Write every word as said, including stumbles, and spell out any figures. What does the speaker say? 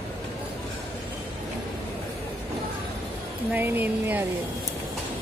नहीं, नींद नहीं आ रही है।